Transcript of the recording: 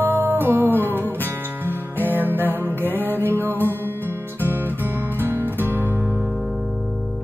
And I'm getting old.